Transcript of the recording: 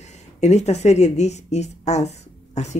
En esta serie This Is Us, así